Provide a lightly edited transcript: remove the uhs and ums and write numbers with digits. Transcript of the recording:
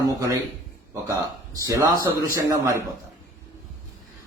ముఖులై ఒక శిలాసదృశ్యంగా మారిపోతారు.